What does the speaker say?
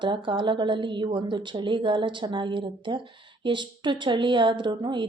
ಕಾಲಗಳಲ್ಲಿ ಈ ಒಂದು ಚಳಿಗಾಲ ಚೆನ್ನಾಗಿರುತ್ತೆ. ಎಷ್ಟು ಚಳಿ ಆದ್ರೂ.